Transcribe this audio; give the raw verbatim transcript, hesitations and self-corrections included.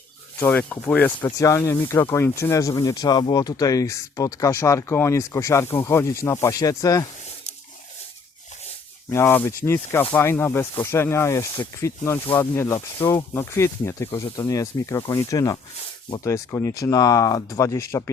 Człowiek kupuje specjalnie mikrokoniczynę, żeby nie trzeba było tutaj z podkaszarką ani z kosiarką chodzić na pasiece. Miała być niska, fajna, bez koszenia, jeszcze kwitnąć ładnie dla pszczół. No kwitnie, tylko że to nie jest mikrokoniczyna, bo to jest koniczyna dwadzieścia pięć.